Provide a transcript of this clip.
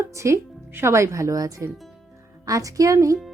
করছি সবাই ভালো আছেন। আজকে আমি